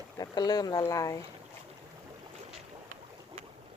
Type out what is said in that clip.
แล้วก็เริ่มละลาย